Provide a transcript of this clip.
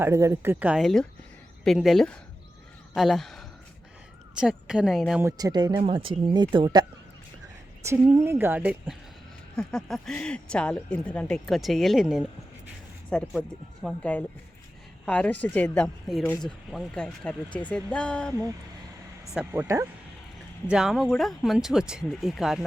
అడుగడుక్కు కాయలు, పిందెలు, అలా చక్కనైన ముచ్చటైన మా చిన్ని తోట, చిన్ని గార్డెన్. చాలు, ఇంతకంటే ఎక్కువ చేయలేను నేను, సరిపోద్ది. వంకాయలు హార్వెస్ట్ చేద్దాం ఈరోజు, వంకాయ కర్రీ చేసేద్దాము. సపోటా జామ కూడా మంచిగా వచ్చింది ఈ కార్నర్.